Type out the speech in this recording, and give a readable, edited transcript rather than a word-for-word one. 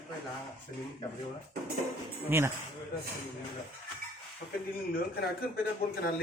ไม่ล้างอะสนิมจับเร็วนะ นี่นะ เรื่องสนิมนี่แหละมันเป็นดินเหลืองๆขนาดขึ้นไปด้านบนขนาด